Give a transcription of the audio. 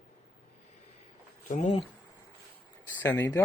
Тому все не ідеально.